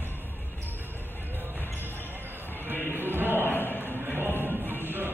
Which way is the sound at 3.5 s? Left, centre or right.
Left.